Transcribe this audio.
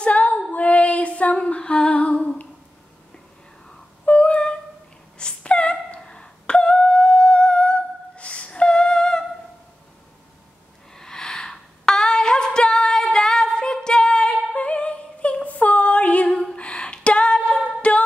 A way somehow. One step closer. I have died every day waiting for you. Darling, don't.